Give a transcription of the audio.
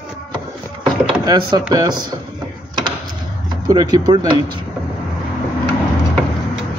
essa peça por aqui por dentro.